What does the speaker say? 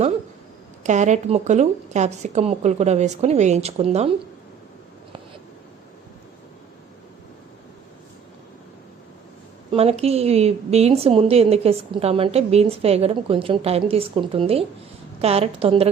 Carrot ముక్కలు, capsicum ముక్కలు కూడా వేసుకొని వేయించుకుందాం. మనకి ఈ బీన్స్ ముందు ఎందుకు వేసుకుంటామంటే బీన్స్ వేగడం కొంచెం టైం తీసుకుంటుంది, క్యారెట్ తొందరగా.